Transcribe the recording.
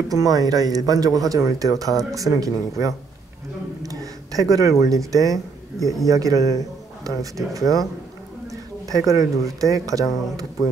뿐만 아니라 일반적으로 사진 올릴 때도 다 쓰는 기능이고요. 태그를 올릴 때 이야기를 나눌 수도 있고요. 태그를 누를 때 가장 돋보이는.